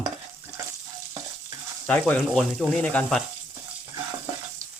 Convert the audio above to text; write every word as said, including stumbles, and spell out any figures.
ใช้ไฟอ่อนๆในช่วงนี้ในการผัด